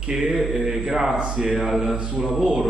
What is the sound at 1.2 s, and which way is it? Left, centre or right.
Speech, right.